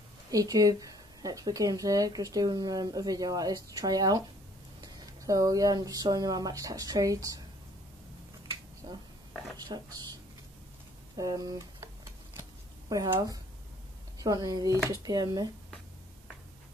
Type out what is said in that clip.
YouTube, Expert Games here, just doing a video like this to try it out. So yeah, I'm just showing you my Match Attax trades. So, Match Attax. We have, if you want any of these, just PM me.